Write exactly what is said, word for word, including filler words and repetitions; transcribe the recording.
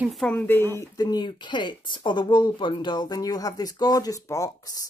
From the, the new kit or the wool bundle, then you'll have this gorgeous box.